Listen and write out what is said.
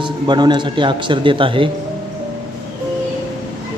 बनवण्यासाठी अक्षर देत आहे.